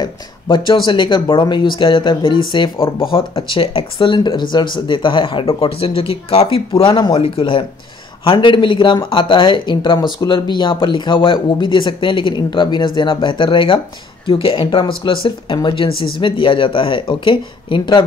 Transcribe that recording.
बच्चों से लेकर बड़ों में यूज़ किया जाता है, वेरी सेफ और बहुत अच्छे एक्सेलेंट रिजल्ट्स देता है हाइड्रोकॉर्टिसोन, जो कि काफ़ी पुराना मॉलिक्यूल है। 100 मिलीग्राम आता है, इंट्रामस्कुलर भी यहाँ पर लिखा हुआ है, वो भी दे सकते हैं, लेकिन इंट्रावीनस देना बेहतर रहेगा क्योंकि इंट्रामस्कुलर सिर्फ इमरजेंसीज में दिया जाता है। Okay, intra.